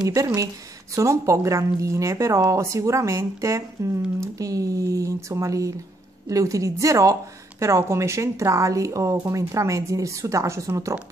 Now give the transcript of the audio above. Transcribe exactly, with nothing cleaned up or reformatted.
Per me sono un po' grandine, però sicuramente mm, li, insomma, li, le utilizzerò, però come centrali o come intramezzi nel soutache sono troppo.